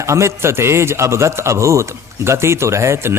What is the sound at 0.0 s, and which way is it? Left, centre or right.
A man's voice, right.